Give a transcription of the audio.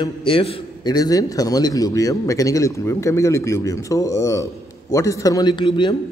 If it is in thermal equilibrium, mechanical equilibrium, chemical equilibrium. So what is thermal equilibrium?